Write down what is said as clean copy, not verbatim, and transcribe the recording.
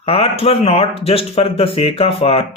Art was not just for the sake of art.